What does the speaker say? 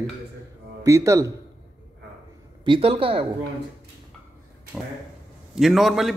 पीतल, पीतल का है वो। ये नॉर्मली।